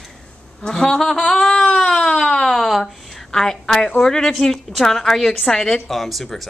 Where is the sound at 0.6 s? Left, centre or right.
Centre.